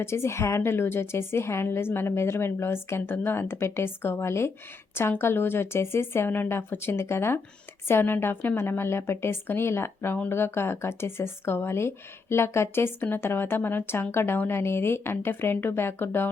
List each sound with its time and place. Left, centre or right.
0.0 s a woman's voice: left